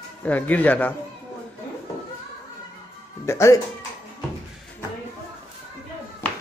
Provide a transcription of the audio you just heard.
गिर जाना। अरे।